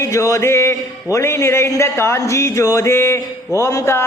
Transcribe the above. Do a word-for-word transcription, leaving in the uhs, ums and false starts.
ஜோதி, ஒளி நிறைந்த காஞ்சி ஜோதி, ஓம்கார.